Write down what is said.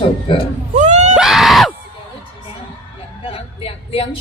首歌。两。